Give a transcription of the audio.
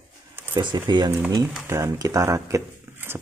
PCB yang ini dan kita rakit.